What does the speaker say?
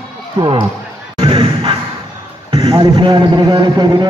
Alis na yan, ibinigay kay.